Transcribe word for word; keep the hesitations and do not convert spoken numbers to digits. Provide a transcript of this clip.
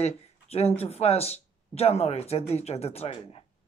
twenty-first January twenty twenty-three.